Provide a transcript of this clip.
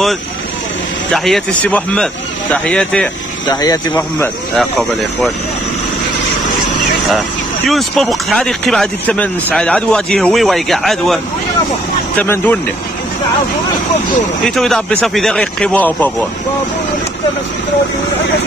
تحياتي السي محمد، تحياتي، تحياتي محمد. Aqa-wem الإخوان. Yunes Babu, qa ɛad iqqim ɛad ttaman-nnes ɛad, wa d-yehwi wa iqɛed wa. Ttaman d wenni. Itawi-d Ṛebbi ṣafi, da ɣa yeqqim wa Babu.